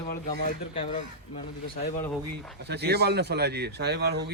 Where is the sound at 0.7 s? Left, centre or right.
Centre.